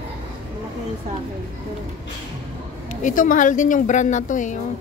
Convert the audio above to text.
Malaki yung sa akin. Pero, Ito mahal din yung brand na to eh. Oh.